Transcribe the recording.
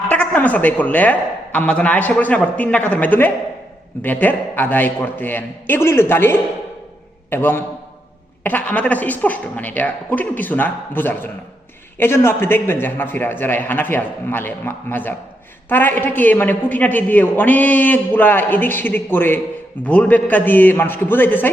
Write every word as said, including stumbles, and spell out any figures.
রাকাত নামাজ আদায় করলে আম্মা জান আয়েশা বলেছেন আবার তিন রাকাতের মাধ্যমে বেতের আদায় করতেন। এগুলি হলো দালিল এবং এটা আমাদের কাছে স্পষ্ট, মানে এটা কঠিন কিছু না বোঝার জন্য। এজন্য আপনি দেখবেন যে হানাফিরা, যারা হানাফি মালে মাজাব, তারা এটাকে মানে কুটিনাটি দিয়ে অনেকগুলা এদিক সেদিক করে ভুল ব্যাখ্যা দিয়ে মানুষকে বোঝাইতে চায়।